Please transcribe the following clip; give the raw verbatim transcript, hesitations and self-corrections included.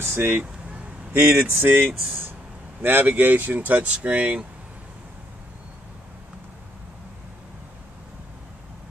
Seat, heated seats, navigation, touchscreen.